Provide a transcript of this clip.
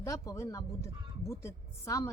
Вода повинна бути саме.